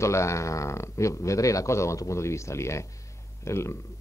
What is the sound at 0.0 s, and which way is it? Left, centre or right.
Speech, left.